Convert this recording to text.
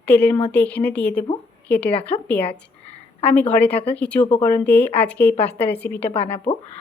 তেলের মধ্যে এখানে দিয়ে দেব কেটে রাখা পেঁয়াজ। আমি ঘরে থাকা কিছু উপকরণ দিয়েই আজকে এই পাস্তা রেসিপিটা বানাবো।